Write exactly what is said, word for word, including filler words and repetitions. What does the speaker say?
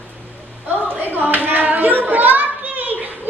Oh, it gone now. You're walking.